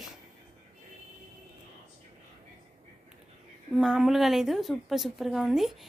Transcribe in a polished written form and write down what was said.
మామూలుగా లేదు, సూపర్ సూపర్గా ఉంది.